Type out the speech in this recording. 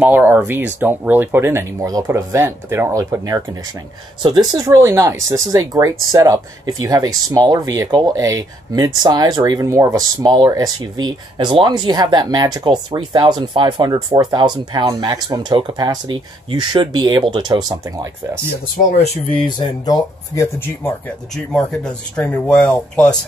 Smaller RVs don't really put in anymore. They'll put a vent, but they don't really put in air conditioning. So this is really nice. This is a great setup if you have a smaller vehicle, a midsize or even more of a smaller SUV. As long as you have that magical 3,500, 4,000 pound maximum tow capacity, you should be able to tow something like this. Yeah, the smaller SUVs, and don't forget the Jeep market. The Jeep market does extremely well. Plus,